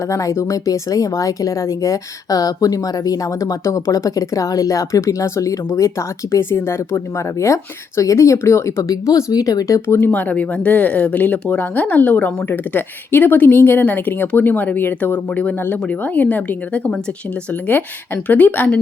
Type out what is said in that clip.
தான் நான் எதுவுமே பேசலை, என் வாயை கிளறாதீங்க பூர்ணிமா ரவி, நான் வந்து மற்றவங்க பொழப்ப கெடுக்கிற ஆள் இல்லை அப்படி இப்படின்லாம் சொல்லி ரொம்பவே தாக்கி பேசியிருந்தார் பூர்ணிமா ரவியை. ஸோ எது எப்படியோ இப்போ பிக் பாஸ் வீட்டை விட்டு பூர்ணிமா ரவி வந்து வெளியில் போகிறாங்க, நல்ல ஒரு அமௌண்ட் எடுத்துட்டு. இதை பற்றி நீங்கள் என்ன நினைக்கிறீங்க? பூர்ணிமா ரவி எடுத்த ஒரு முடிவு நல்ல முடிவா என்ன அப்படிங்கிறத கமெண்ட் செக்ஷனில் சொல்லுங்கள். அண்ட் பிரதீப் ஆண்டனி.